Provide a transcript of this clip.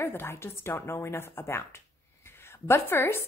That I just don't know enough about. But first,